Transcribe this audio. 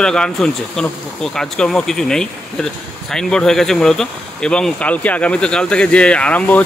গান শুনছে, কোনো কাজকর্ম কিছু নেই, সাইনবোর্ড হয়ে গেছে মূলত। এবং কালকে আগামীতে কাল থেকে যে আরম্ভ।